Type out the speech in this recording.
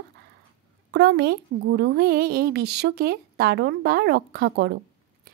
ক্রমে গুরু হয়ে এই বিশ্বকে তারণ বা রক্ষা করো।